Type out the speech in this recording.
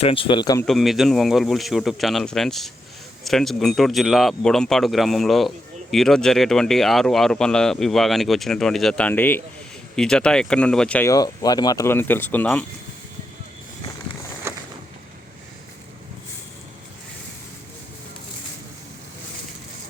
Friends, welcome to Midhun Ongole bulls YouTube channel. Friends, Guntur జిల్లా బుడంపాడు గ్రామంలో ఈరోజు జరిగేటువంటి 6 6 పనుల విభాగానికి వచ్చినటువంటి జత అండి. ఈ జత ఎక్కడి నుండి వచ్చాయో వారి మాటల్లోనే తెలుసుకుందాం.